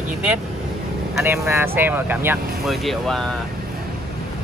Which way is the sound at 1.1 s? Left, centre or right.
Centre.